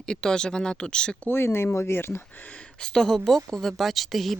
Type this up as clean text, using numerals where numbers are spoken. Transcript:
І теж вона тут шикує неймовірно. З того боку ви бачите.